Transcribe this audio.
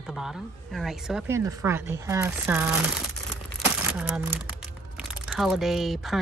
The bottom. All right, so up here in the front, they have some holiday.